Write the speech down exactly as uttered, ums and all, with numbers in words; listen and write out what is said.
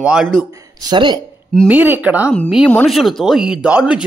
వాళ్ళు. సరే, మీరు ఇక్కడ మీ మనుషులతో ఈ దాడులు.